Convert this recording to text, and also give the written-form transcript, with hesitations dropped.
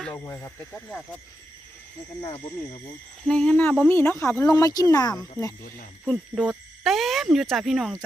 เราห่วยครับแต่จับยากครับ ในคันนาบ่มีครับผม ในข้างหน้าบ่มีเนาะค่ะเพิ่นลงมากินน้ำเนี่ย โดดน้ำ พุ่นโดดเต็มอยู่จ้ะพี่น้องจ้ะ